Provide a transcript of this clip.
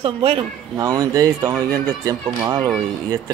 Son buenos. Nowadays estamos viviendo tiempos malos y es.